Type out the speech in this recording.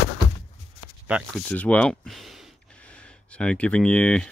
backwards as well. So giving you